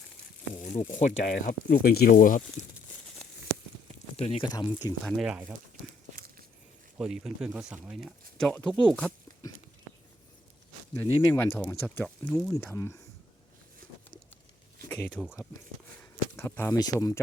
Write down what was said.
โอ้ลูกโคตรใหญ่ครับ ลูกเป็นกิโลครับ ตัวนี้ก็ทำกิ่งพันธุ์ไว้หลายครับ พอดีเพื่อนๆเขาสั่งไว้เนี่ย เจาะทุกลูกครับ เดี๋ยวนี้แมงวันทองชอบเจาะนู่นทำ เคถูกครับ ครับพามาชม